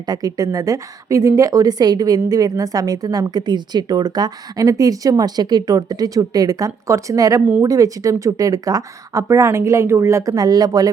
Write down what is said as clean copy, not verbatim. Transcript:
കിട്ടുന്നത്. അപ്പോൾ ഇതിന്റെ ഒരു സൈഡ് വെന്ത് വരുന്ന സമയത്ത് നമുക്ക് തിരിച്ചിട്ട് കൊടുക്കാം. അങ്ങനെ തിരിച്ചും മറിച്ചൊക്കെ ഇട്ട് കൊടുത്തിട്ട് ചുട്ടെടുക്കാം. കുറച്ച് നേരം മൂടി വെച്ചിട്ടും ചുട്ടെടുക്കുക. അപ്പോഴാണെങ്കിൽ അതിന്റെ ഉള്ളൊക്കെ നല്ലപോലെ.